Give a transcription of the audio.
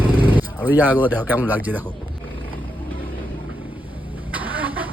আর ওই জায়গাগুলো দেখো কেমন লাগছে দেখো।